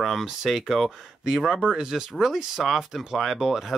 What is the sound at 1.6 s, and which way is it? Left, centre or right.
Speech, centre.